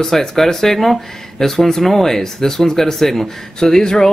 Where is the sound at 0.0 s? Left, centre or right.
Centre.